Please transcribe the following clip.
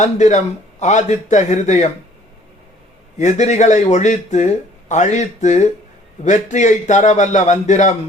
மந்திரம் ஆதித்த ஹிருதயம். எதிரிகளை ஒழித்து அழித்து வெற்றியை தரவல்ல மந்திரம்.